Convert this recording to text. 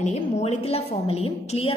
Molecular ഫോർമുലയും clear.